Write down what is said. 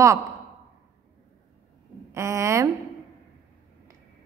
Mop. M.